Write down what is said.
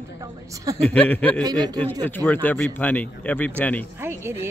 It's worth every penny, every penny. It